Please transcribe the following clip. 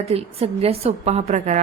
सगळ्यात सोपा हा प्रकार.